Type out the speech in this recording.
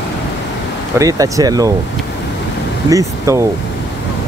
Ahorita, Chelo. Listo.